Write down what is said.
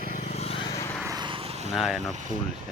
ના, એનો ફૂલ છે.